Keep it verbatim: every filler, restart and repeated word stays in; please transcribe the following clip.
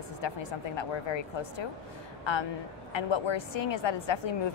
This is definitely something that we're very close to. Um, and what we're seeing is that it's definitely moving.